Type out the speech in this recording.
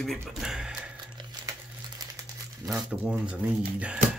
But not the ones I need.